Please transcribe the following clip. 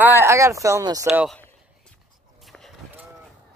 Alright, I gotta film this though.